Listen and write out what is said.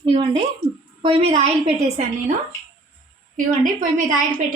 ఇదిగోండి, పొయ్యి మీద ఆయిల్ పెట్టేశాను నేను. ఇదిగోండి, పొయ్యి మీద ఆయిల్.